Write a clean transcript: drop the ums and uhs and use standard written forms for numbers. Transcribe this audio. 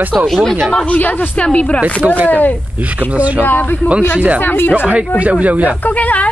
Z toho uvolně. Mohu udělat Justina Biebera. Teď se koukejte. Ježiš, kam zase šel? On přijde. Jo, hej, už jde, už jde, už jde. Koukejte.